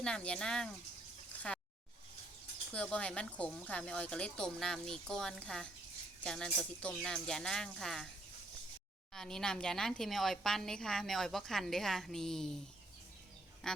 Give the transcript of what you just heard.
น้ำยานางค่ะ เพื่อบ่ให้มันขมค่ะแม่อ้อยก็เลยต้มน้ำนี้ก่อนค่ะ จากนั้นก็สิต้มน้ำยานางค่ะ อันนี้น้ำยานางที่แม่อ้อยปั้นเด้ค่ะแม่อ้อยบ่คั้นเด้ค่ะ นี่